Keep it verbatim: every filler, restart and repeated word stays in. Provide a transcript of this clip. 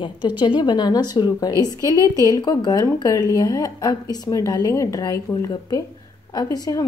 तो चलिए बनाना शुरू करें। इसके लिए तेल को गर्म कर लिया है। अब इसमें डालेंगे ड्राई गोलगप्पे। अब इसे हम